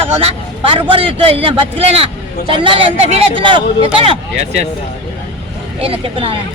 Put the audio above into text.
అవునా? 10 రూపాయలు ఇస్తే నేను బతికలేనా? చన్నాలు ఎంత ఫీల్ అవుతున్నారు ఎక్కను? ఎస్. ఏనా చెప్పు నాన్న.